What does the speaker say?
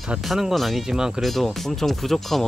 다 타는 건 아니지만 그래도 엄청 부족함.